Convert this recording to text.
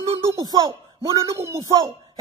Nundu mu fo, mo nunu mu fo.